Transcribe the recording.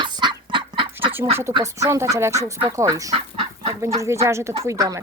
Jeszcze ci muszę tu posprzątać, ale jak się uspokoisz. Jak będziesz wiedziała, że to twój domek.